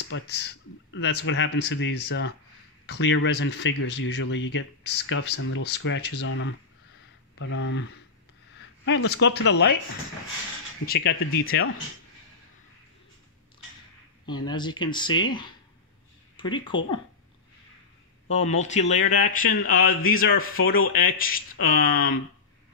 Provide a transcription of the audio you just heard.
But that's what happens to these clear resin figures usually. You get scuffs and little scratches on them. But all right, let's go up to the light and check out the detail. And as you can see, pretty cool. Little multi-layered action. These are photo-etched.